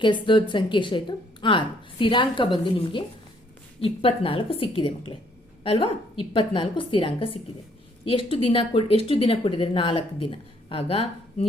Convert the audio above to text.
ಕೆಲಸದ ಸಂಖ್ಯೆ ಎಷ್ಟಾಯಿತು? 6. ಸ್ಥಿರಾಂಕ ಬಂದು ನಿಮಗೆ 24 ಸಿಕ್ಕಿದೆ ಮಕ್ಕಳೇ, ಅಲ್ವಾ? 24 ಸ್ಥಿರಾಂಕ ಸಿಕ್ಕಿದೆ. ಎಷ್ಟು ದಿನ ಕೊಟ್ಟಿದ್ದಾರೆ? 4 ದಿನ. ಆಗ.